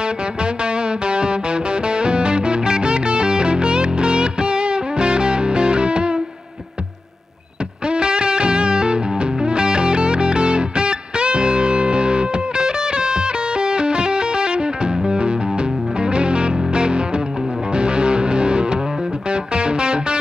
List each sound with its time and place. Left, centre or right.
0.0 s music: right
7.8 s music: right